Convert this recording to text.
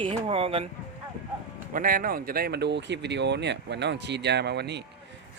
หื้อผ่อกั๋น วันหน้าน้องจะได้มาดูคลิปวิดีโอเนี่ย ว่าน้องฉีดยามาวันนี้